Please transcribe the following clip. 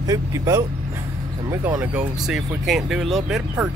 Hoopty boat, and we're gonna go see if we can't do a little bit of perch.